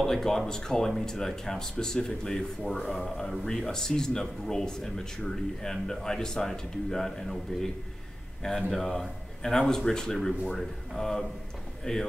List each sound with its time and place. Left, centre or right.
0.0 s speech: centre